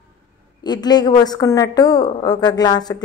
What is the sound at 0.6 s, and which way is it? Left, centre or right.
Speech, centre.